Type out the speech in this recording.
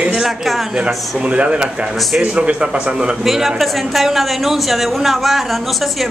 De La Cana. De la comunidad de La Cana. ¿Qué es lo que está pasando en la comunidad? Vine a presentar una denuncia de una barra, no sé si es